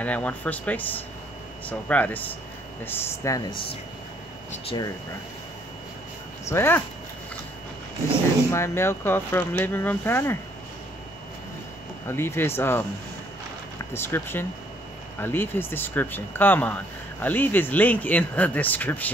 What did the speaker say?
And I won first place. So, bruh, this stand is Jerry, bruh. So yeah, this is my mail call from Living Room Panner. I'll leave his description. I'll leave his description. Come on. I'll leave his link in the description.